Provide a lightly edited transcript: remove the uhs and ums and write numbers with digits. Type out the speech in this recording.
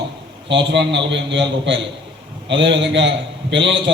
సంవత్సరానికి 48,000 రూపాయలు. అదేవిధంగా పిల్లల